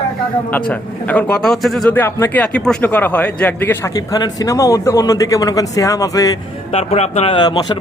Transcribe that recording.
আচ্ছা, এখন কথা হচ্ছে যে যদি আপনাকে একই প্রশ্ন করা হয় যে একদিকে শাকিব খানের সিনেমা, অন্যদিকে মনে করেন সিহাম আছে, তারপরে আপনার মশার।